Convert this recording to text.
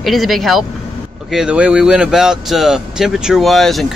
It is a big help. Okay, the way we went about temperature-wise and